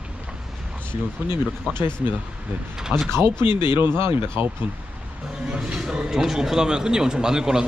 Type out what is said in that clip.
지금 손님 이렇게 꽉 차 있습니다. 네. 아직 가오픈인데 이런 상황입니다. 가오픈. 정식 오픈하면 손님 엄청 많을 거라서.